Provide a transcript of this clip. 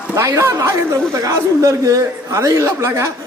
நாகேந்திர கொடுத்த காசு உள்ள இருக்கு, அதையும் இல்ல.